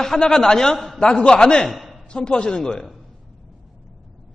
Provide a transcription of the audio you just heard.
하나가 나냐? 나 그거 안 해. 선포하시는 거예요.